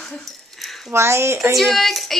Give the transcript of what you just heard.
Why are you like,